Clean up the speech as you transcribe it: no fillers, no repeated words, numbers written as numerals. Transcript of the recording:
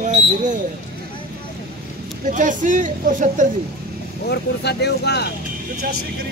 85 और 70 जी। और कुर्सा देव का 85।